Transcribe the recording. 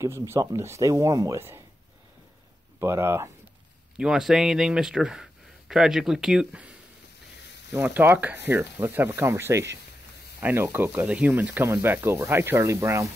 Gives them something to stay warm with. But, you want to say anything, Mr. Tragically Cute? You want to talk? Here, let's have a conversation. I know, Kokka, the human's coming back over. Hi, Charlie Brown.